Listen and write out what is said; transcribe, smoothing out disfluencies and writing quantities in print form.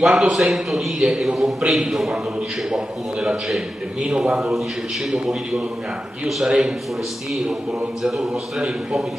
Quando sento dire, e lo comprendo quando lo dice qualcuno della gente, meno quando lo dice il ceto politico dominante, che io sarei un forestiero, un colonizzatore, uno straniero, un po' mi